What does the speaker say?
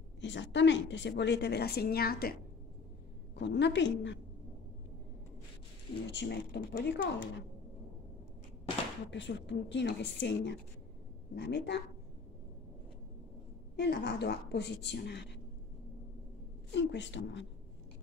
Esattamente, se volete ve la segnate con una penna. Io ci metto un po' di colla proprio sul puntino che segna la metà e la vado a posizionare in questo modo.